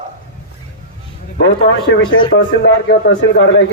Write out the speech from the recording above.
बहुतांश विषय तहसीलदार किंवा तहसील कार्यालय.